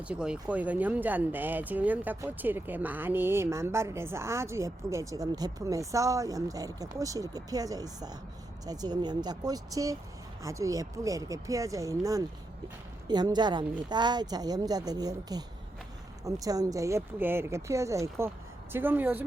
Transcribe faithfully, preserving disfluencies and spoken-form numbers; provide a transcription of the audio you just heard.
지고 있고, 이건 염자인데 지금 염자 꽃이 이렇게 많이 만발을 해서 아주 예쁘게 지금 대품에서 염자 이렇게 꽃이 이렇게 피어져 있어요. 자, 지금 염자 꽃이 아주 예쁘게 이렇게 피어져 있는 염자랍니다. 자, 염자들이 이렇게 엄청 이제 예쁘게 이렇게 피어져 있고, 지금 요즘.